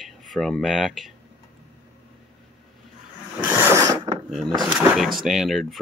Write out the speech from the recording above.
From Mack. And this is the big standard